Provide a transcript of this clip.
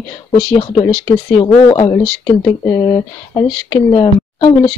واش ياخذوا على شكل sirop أو على شكل.